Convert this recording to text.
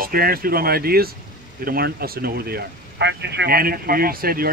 Experience, people don't have IDs. They don't want us to know who they are. And you said you.